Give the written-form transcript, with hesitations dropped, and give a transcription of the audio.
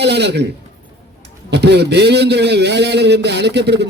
வேளாளர்கள். அப்போது தேவேந்திர வேளாளர் என்று அழைக்கப்படுகின்ற.